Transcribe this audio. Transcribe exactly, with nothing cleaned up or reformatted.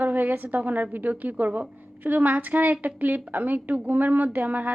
হয়ে গেছে, তখন আর ভিডিও কি করব। শুধু মাঝখানে একটা ক্লিপ আমি একটু ঘুমের মধ্যে আমার।